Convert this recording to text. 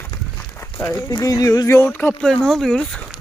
Gayet de geliyoruz. Yoğurt kaplarını alıyoruz.